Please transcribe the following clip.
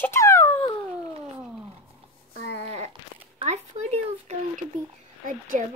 I thought it was going to be a double.